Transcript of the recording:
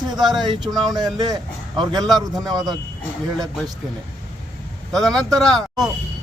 ಇದ್ದಾರೆ ಈ ಚುನಾವಣೆಯಲ್ಲಿ. ಅವ್ರಿಗೆಲ್ಲರಿಗೂ ಧನ್ಯವಾದ ಹೇಳಕ್ಕೆ ಬಯಸ್ತೇನೆ. ತದನಂತರ.